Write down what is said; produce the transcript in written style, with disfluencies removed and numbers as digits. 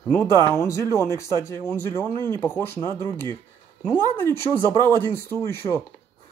Ну да, он зеленый, кстати. Он зеленый, не похож на других. Ну ладно, ничего, забрал один стул еще.